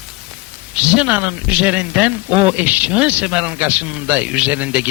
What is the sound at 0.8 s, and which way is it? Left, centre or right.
Speech, right.